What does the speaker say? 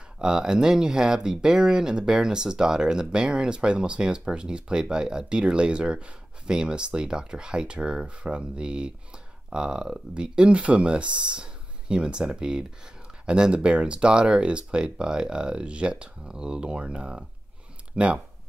And then you have the Baron and the Baroness's daughter. And the Baron is probably the most famous person. He's played by Dieter Laser, famously Dr. Heiter from the infamous Human Centipede. And then the Baron's daughter is played by Jette Lorna. Now,